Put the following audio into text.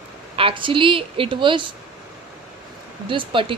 Actually, it was this particular.